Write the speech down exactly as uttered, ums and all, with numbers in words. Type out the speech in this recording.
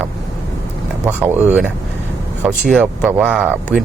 ว่าเขาเออนะ เขาเชื่อแบบว่าพื้น